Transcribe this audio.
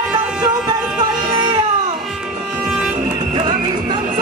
Super Scoglio.